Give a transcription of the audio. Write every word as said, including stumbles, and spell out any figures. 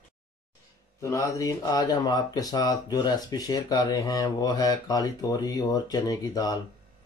तो नाज़रीन, आज हम आपके साथ जो रेसिपी शेयर कर रहे हैं वो है काली तोरी और चने की दाल।